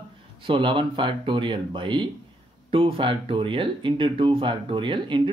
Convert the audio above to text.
So 11 factorial by 2 factorial into 2 factorial into